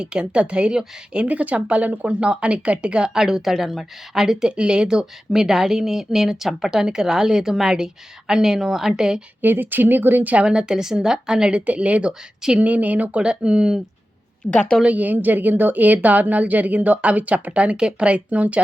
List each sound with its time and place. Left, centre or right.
0.0 s a woman's voice: centre
9.4 s speech: right
10.3 s a woman's voice: centre
12.5 s a woman's voice: right; by 14.6 s centre
14.8 s speech: right